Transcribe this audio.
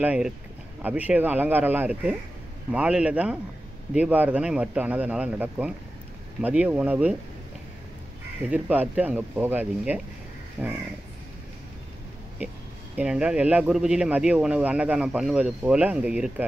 இருக்குது, அபிஷேகம் அலங்காரம்லாம் இருக்குது. மாலையில் தான் தீபாரதனை மட்டும் அன்னதானம் நடக்கும். மதிய உணவு எதிர்பார்த்து அங்கே போகாதீங்க. ஏனென்றால் எல்லா குரு பூஜையிலும் மதிய உணவு அன்னதானம் பண்ணுவது போல் அங்கே இருக்காது.